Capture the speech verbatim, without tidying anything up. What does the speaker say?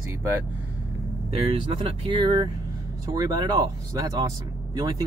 But there's nothing up here to worry about at all, so that's awesome. The only thing